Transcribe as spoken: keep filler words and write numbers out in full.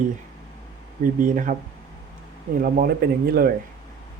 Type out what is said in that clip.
VB นะครับ นี่เรามองได้เป็นอย่างนี้เลย